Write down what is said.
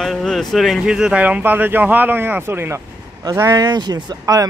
是407至台东8九花东香树林的23行驶2。